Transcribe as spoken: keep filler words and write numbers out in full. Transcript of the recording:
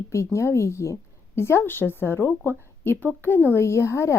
Підняв її, взявши за руку, і покинули її гарячу.